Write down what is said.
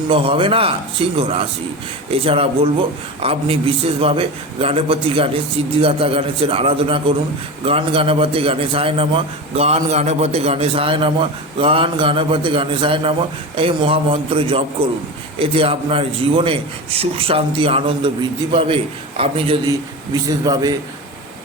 হবে না সিংহ রাশি। এছাড়া বলবো, আপনি বিশেষভাবে গণপতি গণেশ, সিদ্ধিদাতা গণেশের আরাধনা করুন। গান গণপতি গণেশায় নমঃ, গান গণপতি গণেশায় নমঃ, গান গণপতি গণেশায় নমঃ, এই মহামন্ত্র জপ করুন। এতে আপনার জীবনে সুখ, শান্তি, আনন্দ বৃদ্ধি পাবে। আপনি যদি বিশেষভাবে